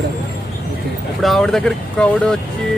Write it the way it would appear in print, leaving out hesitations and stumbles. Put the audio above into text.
ఇప్పుడు ఆవిడ దగ్గర క్రౌడ్ వచ్చి.